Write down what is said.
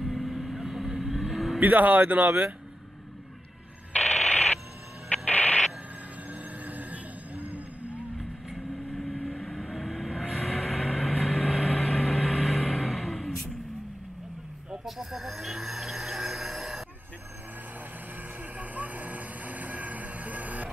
Bir daha Aydın abi.